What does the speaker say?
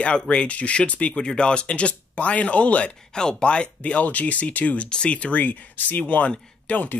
Outraged. You should speak with your dollars and just buy an OLED. Hell, buy the LG C2, C3, C1. Don't do